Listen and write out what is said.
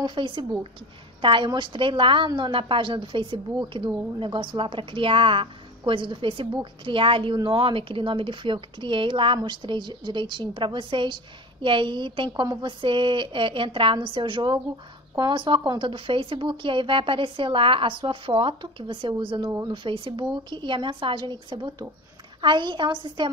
O Facebook, tá? Eu mostrei lá na página do Facebook, no negócio lá para criar coisas do Facebook, criar ali o nome, aquele nome ali fui eu que criei lá, mostrei direitinho para vocês. E aí tem como você entrar no seu jogo com a sua conta do Facebook, e aí vai aparecer lá a sua foto que você usa no Facebook e a mensagem ali que você botou. Aí é um sistema.